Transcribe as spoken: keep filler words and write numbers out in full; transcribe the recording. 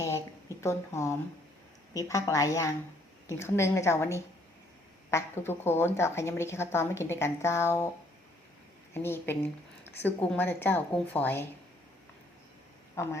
ก มีต้นหอม มีผักหลายอย่าง กิ๋นข้าวนึ่งนะเจ้าวันนี้ ไปทุกๆ คนเจ้า ใผยังบ่ได้กิ๋นข้าวตอนมากิ๋นตวยกั๋นเจ้า อันนี้เป๋นซื้อกุ้งมาแต่เจ้า กุ้งฝอย เอามา